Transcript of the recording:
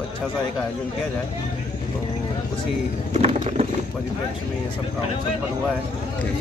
अच्छा सा एक आयोजन किया जाए, तो उसी परिप्रेक्ष्य में ये सब काम संपन्न हुआ है।